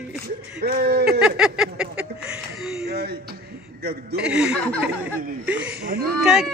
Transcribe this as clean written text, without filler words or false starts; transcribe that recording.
Как долго не виделись. Как